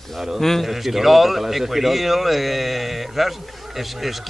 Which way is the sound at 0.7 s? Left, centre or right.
Centre.